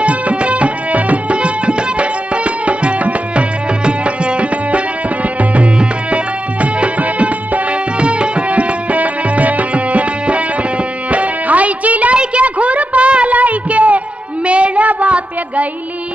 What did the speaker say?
खाई चिलाई के घुरपा लाई के मेड़वा पे गईली।